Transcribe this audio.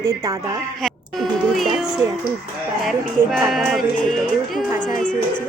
দাদা বিবেক দাস, সে এখন কেক কাটা হবে, সেটা নিয়েও খুব হাসাহাসি হচ্ছিল।